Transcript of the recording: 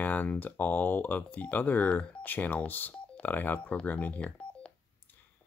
And all of the other channels that I have programmed in here.